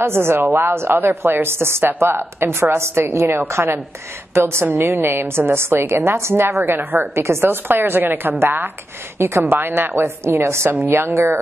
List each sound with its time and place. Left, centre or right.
0.0 s a woman's voice: right
6.6 s a woman's voice: right
7.2 s a woman's voice: right
7.6 s a woman's voice: right
9.2 s a woman's voice: right
9.5 s a woman's voice: right